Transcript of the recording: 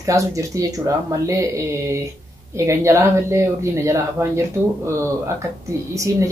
Kaasu jirti jechuudha. Ammallee eegan jalaa hafallee urjiin na jalaa hafaan jirtu akkatti isiin.